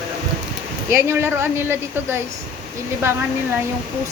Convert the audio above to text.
Yan yung laruan nila dito, guys. Ilibangan nila yung pusa.